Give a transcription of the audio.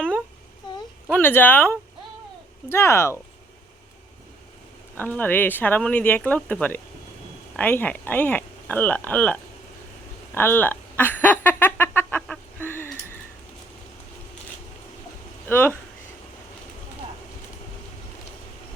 আম্মু, ওনে যাও যাও। আল্লাহ রে, সারামণি দিয়ে একলা উঠতে পারে। I high, I high, Allah Allah Allah. O.